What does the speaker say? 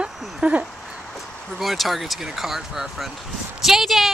We're going to Target to get a card for our friend. JJ!